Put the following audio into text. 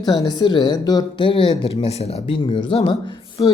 Tanesi R, 4 de R'dir mesela, bilmiyoruz ama böyle.